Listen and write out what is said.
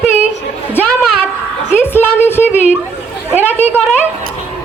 জামাত, ইসলামী শিবির, এরা কি করে?